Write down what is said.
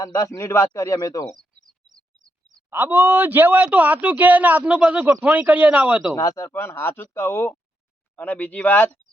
10 minute વાત કરી અમે તો. બાબુ, જે હોય તો સાચું કે ને હાથનું પાછું ગોઠવણી કરીએ ના હોય તો. ના સરપંચ, સાચું જ કહું. અને બીજી વાત.